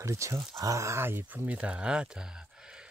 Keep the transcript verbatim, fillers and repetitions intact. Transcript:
그렇죠? 아, 이쁩니다. 자.